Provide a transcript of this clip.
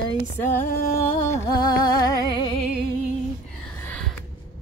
Saysay.